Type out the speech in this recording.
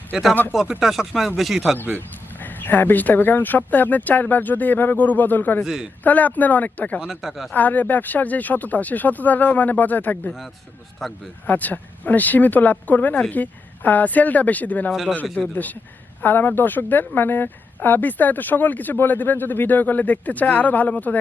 এতে আমার প্রফিটটা সবসময় বেশি থাকবে। হ্যাঁ, বেশি থাকবে, কারণ সপ্তাহে আপনি 4 বার যদি এভাবে গরু বদল করেন তাহলে আপনার অনেক টাকা, অনেক টাকা আসবে। আর ব্যবসার যে সততা, সেই সততাটাও মানে বজায় থাকবে। হ্যাঁ, থাকবে। আচ্ছা, মানে সীমিত লাভ করবেন আর কি, সেলটা বেশি দিবেন আমার দর্শকদের উদ্দেশ্যে। আর আমার দর্শকদের মানে বিস্তারিত সকল কিছু বলে দিবেন, যদি ভিডিও কলে দেখতে চায় আরো ভালো মতো।